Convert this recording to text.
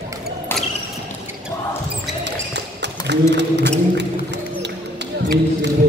Yui Wu, please.